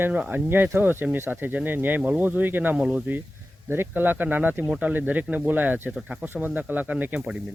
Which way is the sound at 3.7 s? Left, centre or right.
Right.